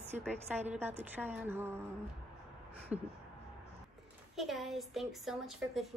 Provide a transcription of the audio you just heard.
Super excited about the try on haul. Hey guys, thanks so much for clicking.